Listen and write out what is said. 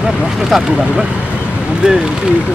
र भ्रष्टाचारको बारेमा हामीले।